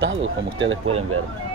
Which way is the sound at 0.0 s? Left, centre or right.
Right.